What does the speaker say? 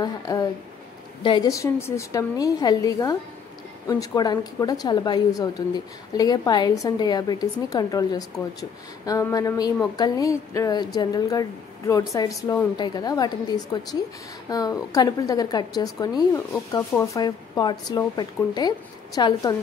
Digestion సిస్టమ్ని హెల్దీగా ఉంచుకోవడానికి కూడా చాలా బాగా యూజ్ అవుతుంది. అలాగే పైల్స్ అండ్ డయాబెటీస్ని కంట్రోల్ చేసుకోవచ్చు. మనం ఈ మొక్కల్ని జనరల్గా రోడ్ సైడ్స్లో ఉంటాయి కదా, వాటిని తీసుకొచ్చి కనుపుల దగ్గర కట్ చేసుకొని ఒక 4-5 పాట్స్లో పెట్టుకుంటే చాలా తొందరగా.